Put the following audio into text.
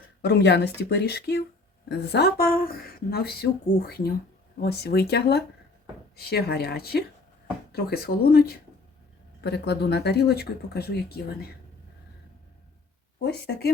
Рум'яності пиріжків. Запах на всю кухню. Ось витягла, ще гарячі, трохи схолонуть. Перекладу на тарілочку і покажу, які вони. Ось таким.